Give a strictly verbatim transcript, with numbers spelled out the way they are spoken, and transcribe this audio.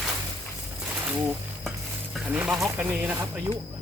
ดู อันนี้มะฮอกกานีนะครับ อายุ